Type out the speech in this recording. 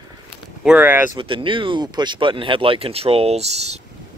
Whereas with the new push button headlight controls,